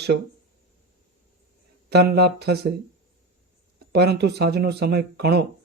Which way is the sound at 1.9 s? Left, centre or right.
Right.